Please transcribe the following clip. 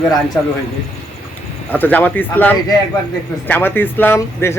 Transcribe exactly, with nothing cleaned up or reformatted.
আইন চালু হইবে। আচ্ছা, জামাত ইসলাম আমরা এটা একবার দেখতেছি। জামাত ইসলাম দেশে।